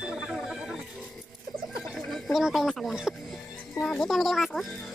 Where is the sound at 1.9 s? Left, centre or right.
Centre.